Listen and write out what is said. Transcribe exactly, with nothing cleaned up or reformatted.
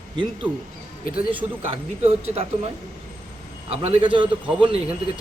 কিন্তু এটা যে শুধু কাকদ্বীপে হচ্ছে তা তো নয়, আপনাদের কাছে হয়তো খবর নেই, এখান থেকে।